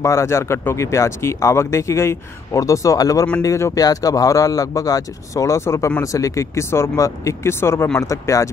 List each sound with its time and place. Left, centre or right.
0.0 s speech: left
3.8 s speech: left
8.0 s speech: left